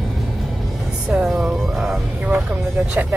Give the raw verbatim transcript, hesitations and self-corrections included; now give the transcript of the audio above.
So, um, you're welcome to go check that.